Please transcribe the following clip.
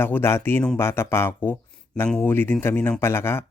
Ako dati nung bata pa ako, nanghuhuli din kami ng palaka.